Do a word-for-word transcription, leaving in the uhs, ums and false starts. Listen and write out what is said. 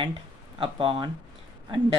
Upon under.